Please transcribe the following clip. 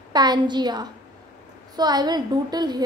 Pangaea. So I will do till here.